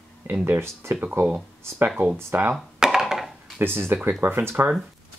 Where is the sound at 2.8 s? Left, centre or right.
Centre.